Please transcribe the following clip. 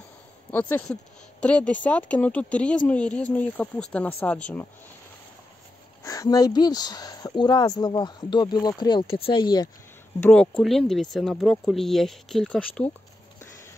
Оцих три десятки, ну тут різної капусти насаджено. Найбільш уразлива до білокрилки це є брокколі. Дивіться, на брокколі є кілька штук.